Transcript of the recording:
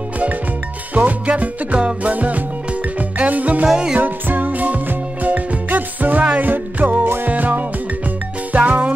Go get the governor and the mayor too. It's a riot going on down.